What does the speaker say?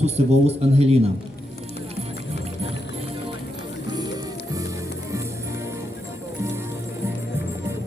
Сивоус Ангеліна.